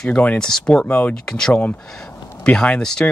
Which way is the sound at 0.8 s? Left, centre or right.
Centre.